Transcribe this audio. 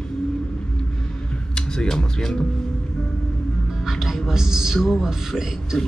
Sigamos viendo. And I was so afraid to